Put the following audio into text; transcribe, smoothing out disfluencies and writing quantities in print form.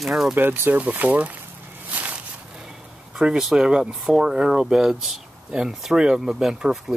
Arrowbeds there before. Previously I've gotten 4 arrow beds and 3 of them have been perfectly